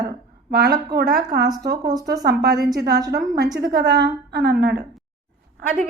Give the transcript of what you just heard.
వాళ్ళకు కూడా కాస్తో కోస్తో సంపాదించి దాచడం మంచిది కదా అని అన్నాడు. అది.